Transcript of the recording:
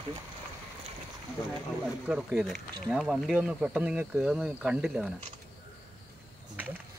നടുക്കിടക്കുക. ഞാൻ വണ്ടി വന്ന് പെട്ടെന്ന് ഇങ്ങ് കയറുന്ന കണ്ടില്ല അവനെ.